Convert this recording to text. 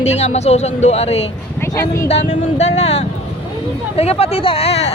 Hindi nga masusundo, are. Anong dami mong dala? Teka pa, tita.